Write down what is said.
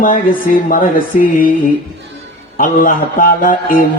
গেছি, মারা গেছি। আল্লাহ তাআলা এই।